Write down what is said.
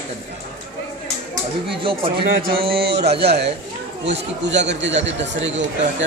अभी भी जो जो राजा है वो इसकी पूजा करके जाते दशहरे के ऊपर।